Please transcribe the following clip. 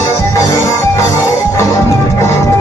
(no speech)